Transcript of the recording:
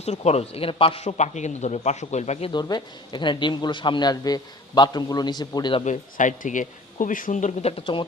প্রচুর খরচ। এখানে 500 পাখি কিন্তু ধরবে, 500 কোয়েল পাখি ধরবে। এখানে ডিমগুলো সামনে আসবে, বাথরুমগুলো নিচে পড়ে যাবে সাইড থেকে। খুবই সুন্দর কিন্তু একটা চমৎকার।